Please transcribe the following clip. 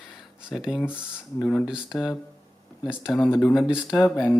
Settings, do not disturb. Let's turn on the do not disturb and